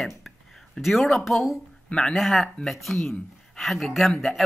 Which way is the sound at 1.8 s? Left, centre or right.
Centre.